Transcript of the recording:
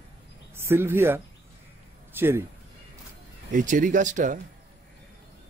Sylvia cherry, এই cherry গাছটা।